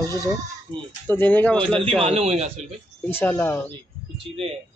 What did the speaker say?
तो देने का मतलब जल्दी मालूम होगा सुहेल भाई इंशाअल्लाह। जी, कुछ चीज़ें।